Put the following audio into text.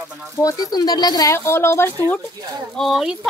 बहुत ही सुंदर लग रहा है all over suit. और इसका।